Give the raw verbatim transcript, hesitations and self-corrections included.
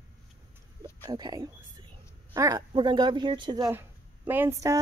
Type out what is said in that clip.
Okay, let's see. All right, we're gonna go over here to the man stuff.